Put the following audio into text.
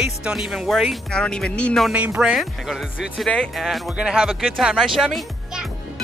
Don't even worry, I don't even need no name brand. I go to the zoo today and we're gonna have a good time, right, Shami? Yeah.